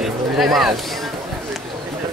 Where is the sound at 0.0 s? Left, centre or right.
Centre.